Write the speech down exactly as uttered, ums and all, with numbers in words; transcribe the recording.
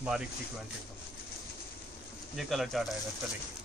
बारीक सीक्वेंस एकदम। ये कलर चार्ट आएगा इसका, देखिए।